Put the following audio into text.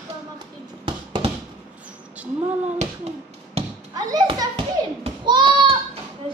Pas marqué du tout. Tu mal à. Allez, ça filme. 3.